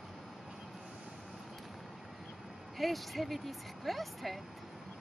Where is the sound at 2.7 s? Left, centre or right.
Centre.